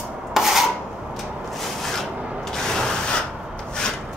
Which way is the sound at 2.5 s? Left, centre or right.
Centre.